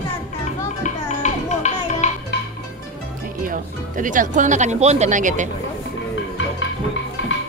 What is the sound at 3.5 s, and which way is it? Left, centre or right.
Speech, right.